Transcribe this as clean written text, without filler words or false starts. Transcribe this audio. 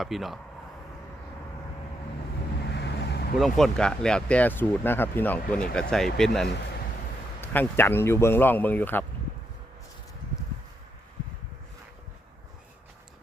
พี่น้อง ผู้ลางคนก็แล้วแต่สูตรนะครับ พี่น้องตัวนี้ก็ใส่เป็นอัน ข้างจันทร์อยู่เบิงร่องเบิงอยู่ครับ